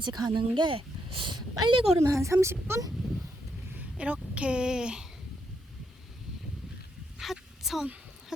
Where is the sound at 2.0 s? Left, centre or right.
Right.